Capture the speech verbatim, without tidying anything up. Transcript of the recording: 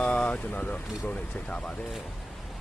ကျွန်တော်တို့မီးပုံးတွေချိတ်ထားပါတယ်။